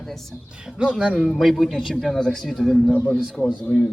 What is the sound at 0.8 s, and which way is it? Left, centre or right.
Speech, centre.